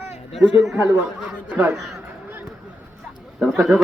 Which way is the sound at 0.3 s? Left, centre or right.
Centre.